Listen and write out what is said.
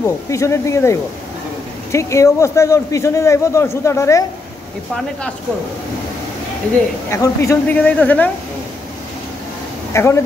পিছনের দিকে যাইব। ঠিক এই অবস্থায় যখন পিছনে যাইব তখন সুতাটারে এই পানে টাচ করবো। এই যে এখন পিছন দিকে যাইতেছে না, এখন।